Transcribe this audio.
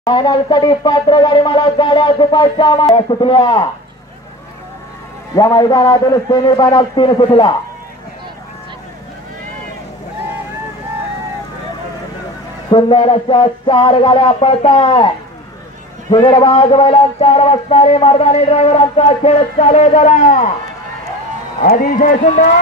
Final साठी पात्र गाडी मला गाड्या झुपायच्या सुटल्या. या मैदानातील सेमी फायनल 3 सुटला. सुंदर अशा 4 गाड्या पळताय. जिगरबाज बैलांच्या बसणारे मर्दानी ड्रायव्हरांचा खेळ चालू झाला. अतिशय सुंदर.